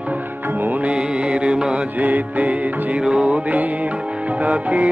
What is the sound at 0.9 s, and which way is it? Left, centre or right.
Music, right.